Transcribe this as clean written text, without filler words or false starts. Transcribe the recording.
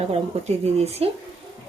গরম করতে দিয়ে দিয়েছি।